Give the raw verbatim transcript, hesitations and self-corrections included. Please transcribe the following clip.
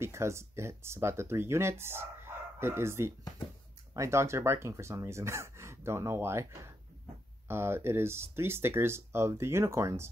Because it's about the three units. It is the... My dogs are barking for some reason. Don't know why. Uh, it is three stickers of the unicorns.